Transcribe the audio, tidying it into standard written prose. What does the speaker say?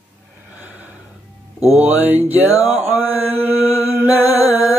وجعلنا.